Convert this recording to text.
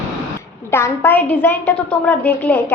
ডান পায়ের ডিজাইনটা তো তোমরা দেখলে।